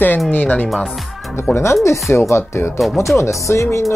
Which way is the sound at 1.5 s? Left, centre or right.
Left.